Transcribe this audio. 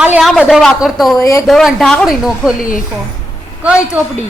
ખાલી આમ દવા કરતો હોય, એ દવા ઢાંકણી નો ખોલી એકો. કઈ ચોપડી?